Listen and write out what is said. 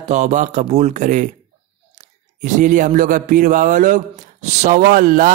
तौबा कबूल करे। इसीलिए हम लोग का पीर बाबा लोग 1.25 लाख।